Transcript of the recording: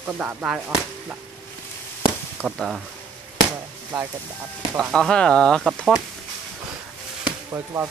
គាត់ដាក់ដាវអស់ដាក់ គាត់ ដាវគាត់ដាក់អត់ អស់ហើយគាត់ធាត់ បើក្បាល។